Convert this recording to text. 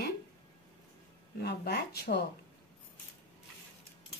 ନବା 6।